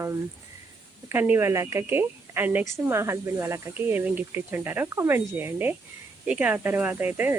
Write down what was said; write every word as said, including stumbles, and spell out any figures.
కన్నీ వాళ్ళ అక్కకి and next మా హస్బెండ్ వాళ్ళ అక్కకి ఏమేమి గిఫ్ట్ ఇచ్చి ఉంటారో కామెంట్ చేయండి. ఇక ఆ తర్వాత అయితే.